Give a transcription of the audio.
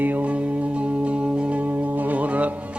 Yor.